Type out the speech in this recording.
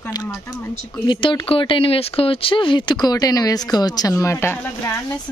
అన్నమాట. మంచి without coat అయినా వేసుకోవచ్చు, విత్ కోట్ అయినా వేసుకోవచ్చు అనమాట. చాలా గ్రాండ్నెస్.